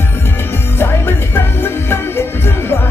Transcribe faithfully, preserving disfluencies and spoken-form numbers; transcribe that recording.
ใจมันเป็นมันเป็นที่จังหวะ